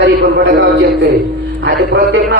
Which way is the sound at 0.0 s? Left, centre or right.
Right.